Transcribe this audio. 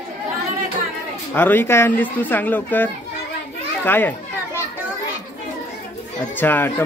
आरोही, काय आणलीस तू? सांग लवकर, काय आहे? अच्छा.